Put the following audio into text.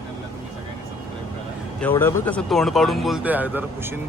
चॅनलला तुम्ही सगळ्यांनी सबस्क्राईब करा. एवढं बघ कसं तोंड पाडून बोलते जरा खुशीन.